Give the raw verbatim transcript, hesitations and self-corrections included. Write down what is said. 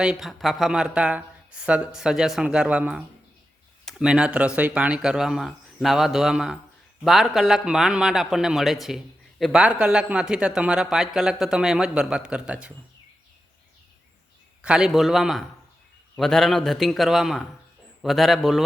કંઈ ફાફા મારતા, સજા શણગારવામાં, મહેનત રસોઈ પાણી કરવામાં, નાવા ધોવામાં બાર કલાક માંડ માંડ આપણને મળે છે. એ બાર કલાકમાંથી તો તમારા પાંચ કલાક તો તમે એમ જ બરબાદ કરતા છો, ખાલી બોલવામાં, વધારાનો ધતિંગ કરવામાં, વધારે બોલવા.